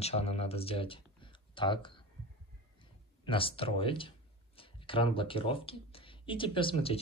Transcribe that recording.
Сначала нам надо сделать так, настроить экран блокировки. И теперь смотрите.